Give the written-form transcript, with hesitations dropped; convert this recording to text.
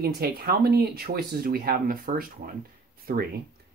We can take how many choices do we have in the first one? 3.